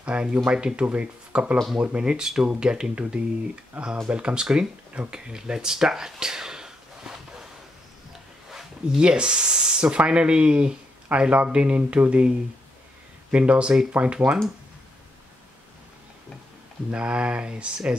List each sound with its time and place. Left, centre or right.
0.0 s speech: right
3.8 s speech: right
4.1 s speech: right
5.1 s a sound: centre
8.5 s a sound: centre
9.0 s speech: right
11.1 s speech: right
16.9 s speech: right